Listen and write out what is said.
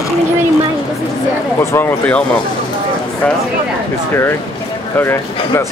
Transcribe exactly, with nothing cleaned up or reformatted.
Giving him any money, he doesn't deserve it. What's wrong with the Elmo? Huh? He's scary? Okay. He's not